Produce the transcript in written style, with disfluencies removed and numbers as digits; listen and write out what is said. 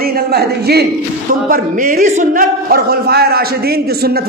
अल-महदिय्यीन, तुम पर मेरी सुन्नत और खुलफ़ाए राशिदीन की सुन्नत।